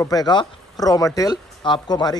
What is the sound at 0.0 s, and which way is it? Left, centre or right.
Speech, centre.